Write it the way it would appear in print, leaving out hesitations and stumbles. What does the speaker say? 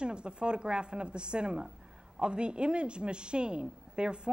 Of the photograph and of the cinema, of the image machine, their